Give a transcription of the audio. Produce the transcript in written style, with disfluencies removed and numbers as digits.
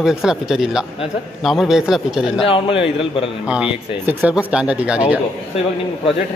Vehicle feature ಇಲ್ಲ. ಹಾಂ sir. Normal vehicle feature ಇಲ್ಲ. ನಾರ್ಮಲ್ ಇದ್ರಲ್ಲಿ ಬರಲ್ಲ ನಿಮಗೆ VXI. 6 air standard ಈ ಗಾಡಿಗೆ. ಹೌದು. ಸೊ ಇವಾಗ ನಿಮ್ಗೆ ಪ್ರಾಜೆಕ್ಟ್.